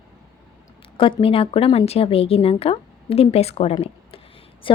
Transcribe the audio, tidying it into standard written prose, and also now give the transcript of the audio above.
కొత్తిమీర కూడా మంచిగా వేగినాక దింపేసుకోవడమే. సో.